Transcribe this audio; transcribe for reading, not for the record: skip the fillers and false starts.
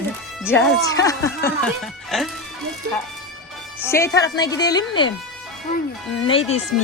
Caz. Şey tarafına gidelim mi? Hangi? Neydi ismi?